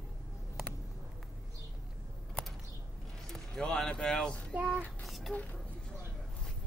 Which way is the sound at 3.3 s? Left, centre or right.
Centre.